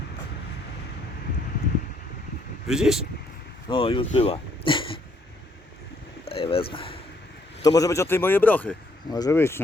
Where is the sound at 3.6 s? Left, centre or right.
Left.